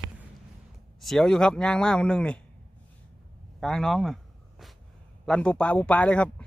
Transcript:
เสียวอยู่ครับย่างมากมันนึงนี่ กลางน้องนะ ลันปูปลาปูปลาเลยครับ